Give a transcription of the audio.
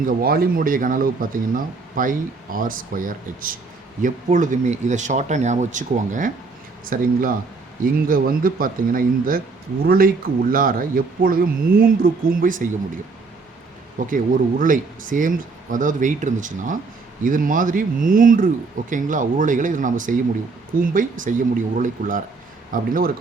இங்கே வால்யூமுடைய கன அளவு பார்த்தீங்கன்னா by R square H. எப்பொழுதுமே இதை ஷார்ட்டாக ஞாபகம் வச்சுக்குவாங்க, சரிங்களா? இங்கே வந்து பார்த்தீங்கன்னா இந்த உருளைக்கு உள்ளார எப்பொழுதுமே மூன்று கூம்பை செய்ய முடியும். ஓகே, ஒரு உருளை சேம் அதாவது வெயிட் இருந்துச்சுன்னா இது மாதிரி மூன்று, ஓகேங்களா, உருளைகளை இதில் நம்ம செய்ய முடியும், கூம்பை செய்ய முடியும் உருளைக்குள்ளார அப்படின்னு ஒரு.